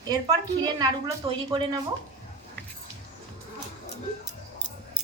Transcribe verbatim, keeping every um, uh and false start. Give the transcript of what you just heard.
এরপর ক্ষীরের নাড়ুগুলো তৈরি করে নেব।